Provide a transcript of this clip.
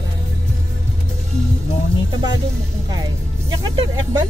Noni. Tabalo mu kung kaya. Nya kanta, ekbal.